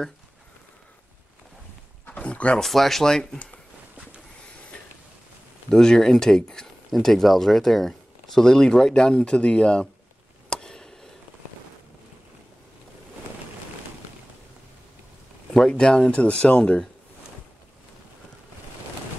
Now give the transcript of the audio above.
Grab a flashlight. Those are your intake valves right there. So they lead right down into the cylinder.